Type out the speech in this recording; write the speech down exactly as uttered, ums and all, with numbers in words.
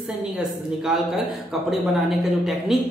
से निकाल कर कपड़े बनाने का जो टेक्निक।